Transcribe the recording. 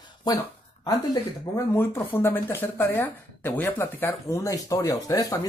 Bueno, antes de que te pongas muy profundamente a hacer tarea, te voy a platicar una historia. Ustedes también.